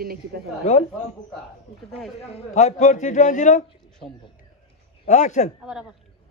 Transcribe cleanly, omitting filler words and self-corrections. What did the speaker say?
Roll 5 4 3 2 1 0 action. আবার আবার।